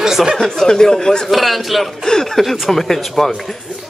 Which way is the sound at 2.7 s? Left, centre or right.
Centre.